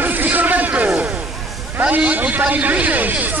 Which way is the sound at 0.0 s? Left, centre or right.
Right.